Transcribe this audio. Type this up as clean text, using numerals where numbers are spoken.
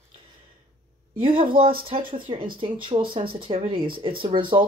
You have lost touch with your instinctual sensitivities. It's the result